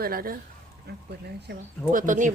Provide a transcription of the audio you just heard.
ปิดแล้วเด้อ อ่ะเปิดแล้วใช่ไหม เปิดตัวนี้